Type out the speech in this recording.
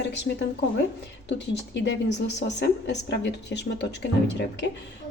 Śmietankowy. Тут іде він з лососем. Справді тут є шматочки, навіть рибки.